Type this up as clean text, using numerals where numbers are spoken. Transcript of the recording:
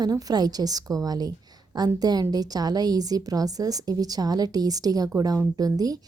మనం ఫ్రై చేసుకోవాలి. అంతే అండి, చాలా ఈజీ ప్రాసెస్. ఇవి చాలా టేస్టీగా కూడా ఉంటుంది.